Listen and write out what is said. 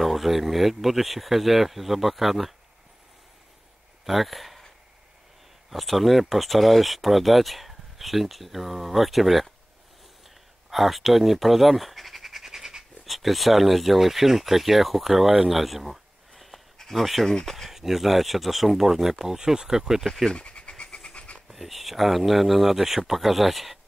Уже имеют будущих хозяев из Абакана. Так. Остальные постараюсь продать в октябре. А что не продам, специально сделаю фильм, как я их укрываю на зиму. Ну, в общем, не знаю, что-то сумбурное получился какой-то фильм. А, наверное, надо еще показать.